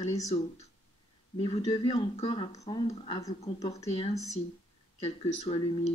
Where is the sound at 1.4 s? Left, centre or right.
Centre.